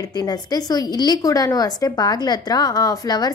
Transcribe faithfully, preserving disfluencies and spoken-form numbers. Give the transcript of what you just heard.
ಇಡ್ತೀನಿ ಅಷ್ಟೇ. ಸೊ ಇಲ್ಲಿ ಕೂಡ ಅಷ್ಟೇ ಬಾಗ್ಲ ಹತ್ರ ಫ್ಲವರ್ಸ್.